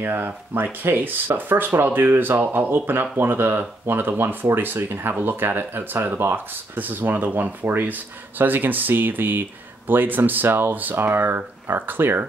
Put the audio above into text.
My case. But first what I'll do is I'll open up one of the 140s so you can have a look at it outside of the box. This is one of the 140s. So as you can see, the blades themselves are clear.